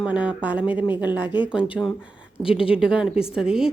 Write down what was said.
మన పాల మీద మీగడలాగే కొంచెం జిడ్డు జిడ్డుగా అనిపిస్తుంది.